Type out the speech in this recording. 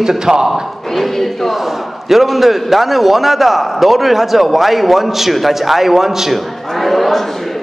To talk. 여러분들, 나는 원하다 너를 하죠. I want you. 다시 I want you.